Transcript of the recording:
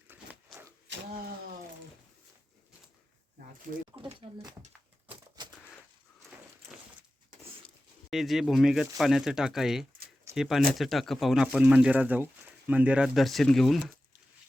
कुठं चाललं? हे जे भूमिगत पाण्याचं टाकं आहे, हे पाण्याचं टाकं पाहून आपण मंदिरात जाऊ. मंदिरात दर्शन घेऊन.